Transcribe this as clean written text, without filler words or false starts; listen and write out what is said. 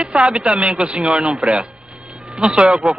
Sabe também que o senhor não presta. Não sou eu que vou.